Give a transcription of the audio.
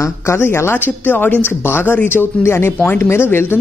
కథ ఎలా చెప్తే ఆడియన్స్ కి బాగా రీచ్ అవుతుంది అనే పాయింట్ మీద వెళ్తుంది.